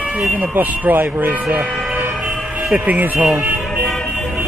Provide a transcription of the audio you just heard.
Even the bus driver is bipping his horn.